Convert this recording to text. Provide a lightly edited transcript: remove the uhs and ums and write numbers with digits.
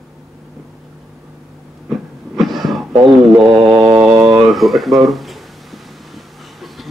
Аллаһу әкбәр.